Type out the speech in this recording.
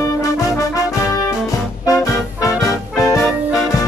(no speech)